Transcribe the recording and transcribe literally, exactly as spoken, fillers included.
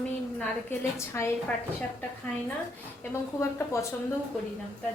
আমি নারকেলের ছাইয়ের পাটিসাপটা খাই না এবং খুব একটা পছন্দও করি না, তার।